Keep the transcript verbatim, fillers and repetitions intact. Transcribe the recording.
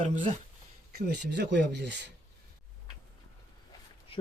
Kümesimize koyabiliriz.